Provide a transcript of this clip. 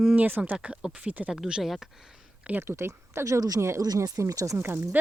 Nie są tak obfite, tak duże jak tutaj. Także różnie, różnie z tymi czosnkami.